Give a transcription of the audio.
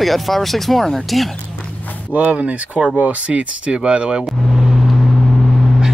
I got 5 or 6 more in there, damn it. Loving these Corbeau seats too, by the way.